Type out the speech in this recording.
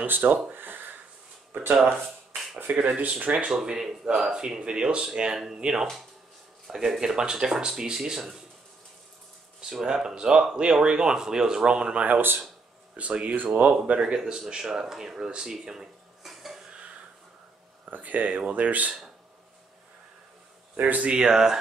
Still. But I figured I'd do some tarantula feeding videos, and you know, I got to get a bunch of different species and see what happens. Oh, Leo, where are you going? Leo's roaming in my house, just like usual. Oh, we better get this in the shot. We can't really see, can we? Okay, well there's the